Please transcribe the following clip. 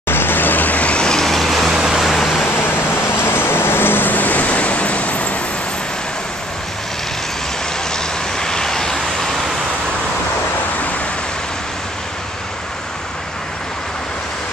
(no speech)